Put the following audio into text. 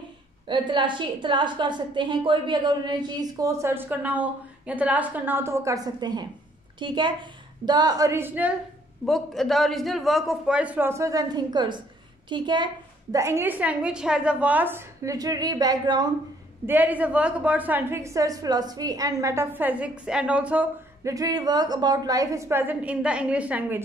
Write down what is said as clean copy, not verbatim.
तलाश कर सकते हैं। कोई भी अगर उन्हें चीज़ को सर्च करना हो या तलाश करना हो तो वो कर सकते हैं, ठीक है। The original work of poets, philosophers and thinkers, ठीक है। The English language has a vast literary background. There is a work about scientific research, philosophy and metaphysics, and also literary work about life is present in the English language.